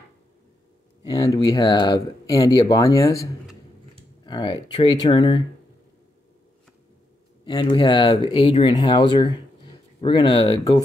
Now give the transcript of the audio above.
And we have Andy Ibanez. All right, Trea Turner. And we have Adrian Houser. We're going to go